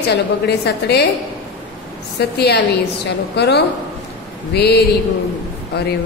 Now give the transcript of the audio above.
ચાલો, બગડે સાતડે 27. ચાલો કરો. Very good. અરે.